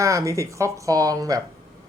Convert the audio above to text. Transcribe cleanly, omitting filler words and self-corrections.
มีสิทธิ์ครอบครองแบบ